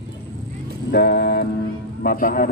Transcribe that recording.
Dan matahari.